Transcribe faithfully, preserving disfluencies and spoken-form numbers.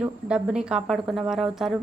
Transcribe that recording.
డబ్బుని కాపాడుకున్న వారు అవుతారు.